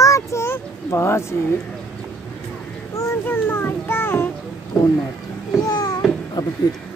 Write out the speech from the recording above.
वहाँ से कौन मारता है? कौन मारता है? अब फिर।